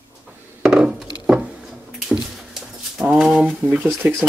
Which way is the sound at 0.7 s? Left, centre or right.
Centre.